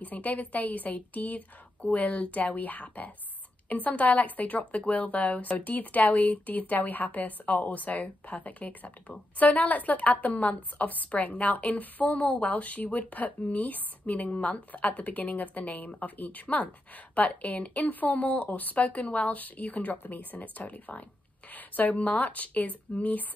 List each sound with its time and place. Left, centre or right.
0.0 s a woman's voice: left